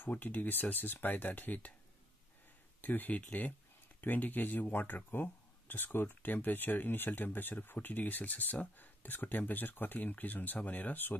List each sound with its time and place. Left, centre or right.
0.0 s speech: left
2.8 s speech: left